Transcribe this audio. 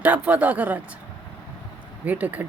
உண்டாப்பதாக ராஜா. வீட்டை.